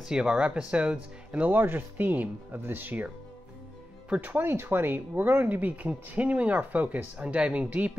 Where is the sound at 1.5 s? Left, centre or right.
Right.